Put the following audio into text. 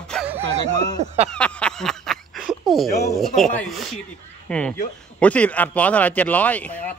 8 แรงม้า โอ้โห เดี๋ยวต้องไล่ฉีดอีกเยอะ หัวฉีดอัดปอเท่าไหร่700 ไปอัด